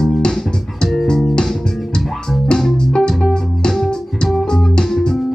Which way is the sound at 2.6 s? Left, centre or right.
Centre.